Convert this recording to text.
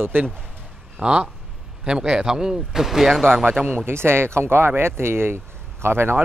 Tự tin. Đó, thêm một cái hệ thống cực kỳ an toàn, và trong một chiếc xe không có ABS thì khỏi phải nói.